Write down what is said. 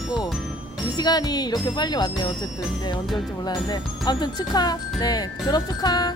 이 시간이 이렇게 빨리 왔네요. 어쨌든 네, 언제 올지 몰랐는데 아무튼 축하, 네, 졸업 축하.